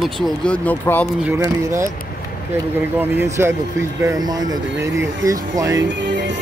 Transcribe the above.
Looks all good, no problems with any of that. Okay, we're going to go on the inside, but please bear in mind that the radio is playing.